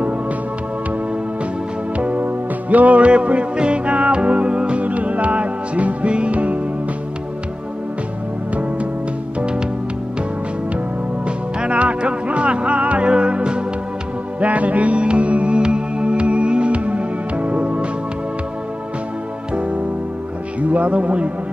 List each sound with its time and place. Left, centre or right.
2.0 s music: right
9.4 s music: right
11.2 s music: right
14.4 s music: right
19.5 s music: right
20.6 s speech: right